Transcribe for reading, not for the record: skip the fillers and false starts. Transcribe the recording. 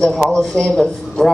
The Hall of Fame of